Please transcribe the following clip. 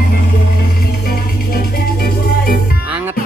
Anget.